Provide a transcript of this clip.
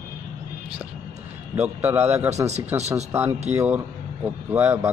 Sir doctor Radhakrishna शिक्षण संस्थान की ओर।